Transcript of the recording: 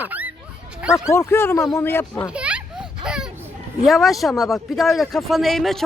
Bak korkuyorum ama onu yapma. Yavaş ama bak bir daha öyle kafanı eğme.